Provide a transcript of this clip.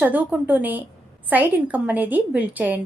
చదువుకుంటూనే side income అనేది build చేయండి.